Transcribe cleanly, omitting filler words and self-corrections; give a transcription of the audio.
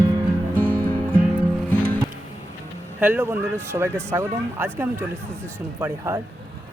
Hello বন্ধুরা, সবাইকে স্বাগতম। আজকে আমি চলে এসেছি সোনপাহাড়ি হাট।